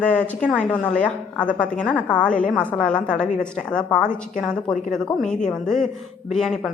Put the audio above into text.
இந்த சிக்கன் வாங்கிட்டு வந்தோம் இல்லையா, அதை பார்த்திங்கன்னா நான் காலையிலே மசாலாலாம் தடவி வச்சிட்டேன். அதாவது பாதி சிக்கனை வந்து பொரிக்கிறதுக்கும் மீதியை வந்து பிரியாணி.